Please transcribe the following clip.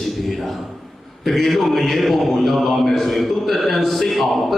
ရှိသေးတာ။တကယ်လို့ငရဲဘုံကိုရောက်သွားမယ်ဆိုရင်သူ့သက်တမ်းစေ့အောင်။